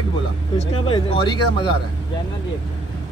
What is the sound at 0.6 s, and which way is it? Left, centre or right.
Speech, left.